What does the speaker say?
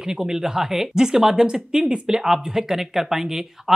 देखने को मिल रहा है, जिसके माध्यम से 3 डिस्प्ले आप जो है कनेक्ट कर पाएंगे।